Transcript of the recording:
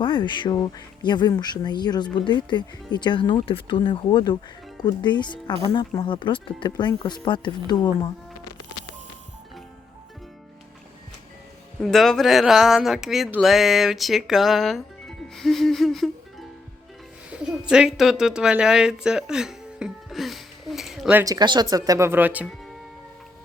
Що я вимушена її розбудити і тягнути в ту негоду кудись, а вона б могла просто тепленько спати вдома. Добрий ранок від Левчика. Це хто тут валяється? Левчик, а що це в тебе в роті?